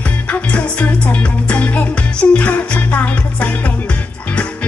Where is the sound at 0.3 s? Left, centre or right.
Left.